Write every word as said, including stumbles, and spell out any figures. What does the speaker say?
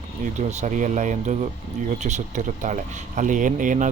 ಇದು ಸರಿಯಲ್ಲ ಎಂದು ಯೋಚಿಸುತ್ತಿರುತ್ತಾಳೆ. ಅಲ್ಲಿ ಏನು ಏನಾಗುತ್ತೆ.